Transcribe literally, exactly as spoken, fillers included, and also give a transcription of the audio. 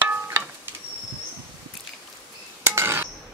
(no speech)